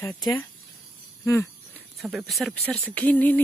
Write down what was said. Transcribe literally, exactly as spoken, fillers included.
Saja. Hmm, sampai besar-besar segini nih.